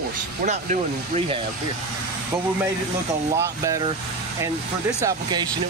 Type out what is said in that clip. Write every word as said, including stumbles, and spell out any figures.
We're not doing rehab here, but we made it look a lot better. And for this application, it